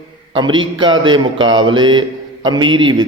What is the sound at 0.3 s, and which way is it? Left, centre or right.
Speech, centre.